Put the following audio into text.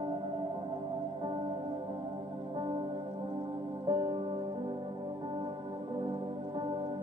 (no speech)